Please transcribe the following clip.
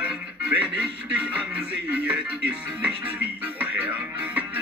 Wenn ich dich ansehe, ist nichts wie vorher.